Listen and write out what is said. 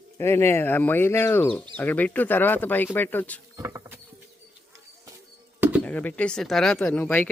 మొయ్యలేవు, అక్కడ పెట్టు, తర్వాత పైకి పెట్టవచ్చు. అక్కడ పెట్టేస్తే తర్వాత నువ్వు పైకి.